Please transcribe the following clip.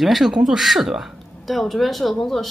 这边是个工作室，对吧？对，我这边是个工作。